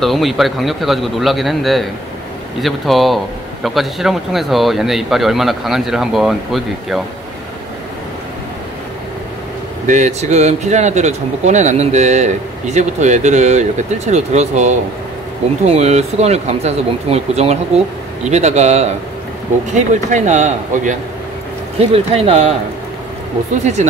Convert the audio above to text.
너무 이빨이 강력해가지고 놀라긴 했는데 이제부터 몇 가지 실험을 통해서 얘네 이빨이 얼마나 강한지를 한번 보여드릴게요. 네, 지금 피라냐들을 전부 꺼내놨는데 이제부터 얘들을 이렇게 뜰채로 들어서 몸통을 수건을 감싸서 몸통을 고정을 하고 입에다가 뭐 케이블 타이나 미안, 케이블 타이나 뭐 소시지나.